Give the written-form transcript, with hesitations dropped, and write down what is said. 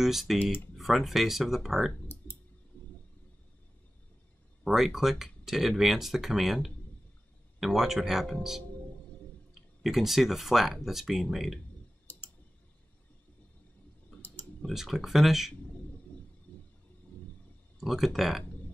Choose the front face of the part, right click to advance the command, and watch what happens. You can see the flat that's being made. We'll just click finish. Look at that.